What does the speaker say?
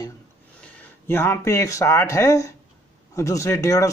यहाँ पे एक 60 है और दूसरे 150।